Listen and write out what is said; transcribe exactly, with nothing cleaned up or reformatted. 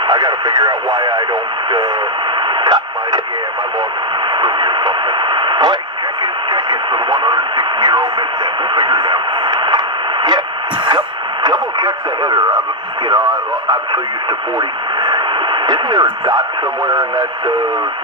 I got to figure out why I don't, uh, my, yeah, my log is screwy or something. All right, check in, check in for the one hundred sixty meter old midset. We'll figure it out. Yeah, yep. Double check the header. I'm, you know, I, I'm so used to forty. Isn't there a dot somewhere in that, uh,